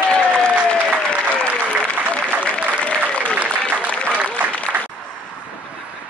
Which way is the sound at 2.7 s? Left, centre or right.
Left.